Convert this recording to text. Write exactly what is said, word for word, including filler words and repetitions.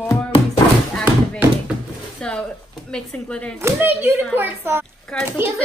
Before we start activating. So mixing glitter. We made unicorn slime. Guys, look at